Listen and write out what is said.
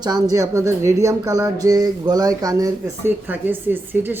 চান যে আপনাদের রেডিয়াম কালার যে গলায় কানের সেট থাকে, সেই সেটের।